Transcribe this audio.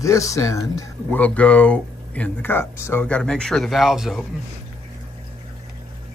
This end will go in the cup. So we've got to make sure the valve's open.